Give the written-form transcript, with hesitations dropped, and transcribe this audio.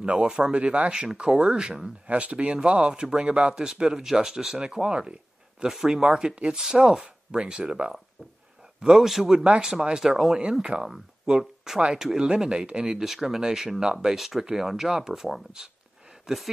No affirmative action coercion has to be involved to bring about this bit of justice and equality. The free market itself brings it about. Those who would maximize their own income will try to eliminate any discrimination not based strictly on job performance. The